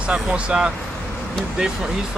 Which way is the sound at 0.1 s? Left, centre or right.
Centre.